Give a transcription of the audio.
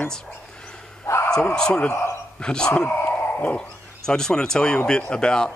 So I just wanted to tell you a bit about